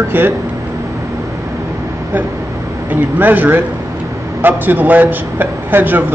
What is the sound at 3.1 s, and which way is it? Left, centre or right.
A man's voice, right.